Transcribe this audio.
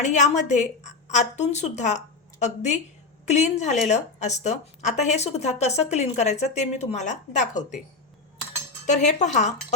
आणि यामध्ये आतून सुद्धा अगदी क्लीन झालेलं असतं. आता हे सुद्धा कसं क्लीन करायचं ते मी तुम्हाला दाखवते. तर हे पहा.